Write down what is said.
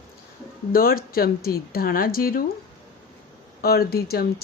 1.5 ચમચી ધાણા જીરું, અડધી ચમચી.